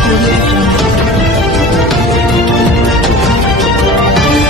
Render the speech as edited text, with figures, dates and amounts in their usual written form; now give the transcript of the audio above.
Audio Jungle.